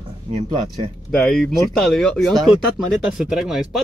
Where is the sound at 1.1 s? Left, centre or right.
Centre.